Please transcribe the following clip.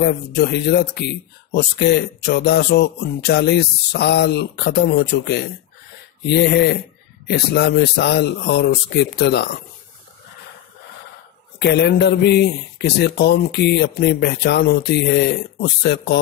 जो हिजरत की उसके 1439 साल ख़त्म हो चुके हैं। ये है इस्लामी साल और उसकी इब्तिदा। कैलेंडर भी किसी कौम की अपनी पहचान होती है, उससे कौम।